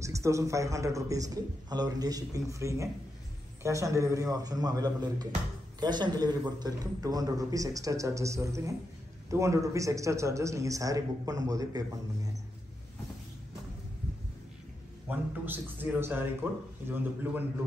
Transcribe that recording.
6500 ருபீஸ்க்கு all over India shipping ஃப்ரீங்க. Cash on delivery ஆப்ஷனும் available இருக்குது. Cash on delivery பொறுத்த வரைக்கும் 200 rupees extra charges வருதுங்க. 200 rupees extra charges நீங்கள் சாரீ புக் பண்ணும்போதே பே பண்ணுங்க. 1260 saree code. இது வந்து blue and blue.